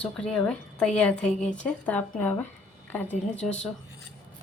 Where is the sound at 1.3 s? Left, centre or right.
Left.